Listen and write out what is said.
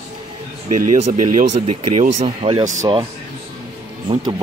Beleza, beleza de Creuza, olha só. Muito bom.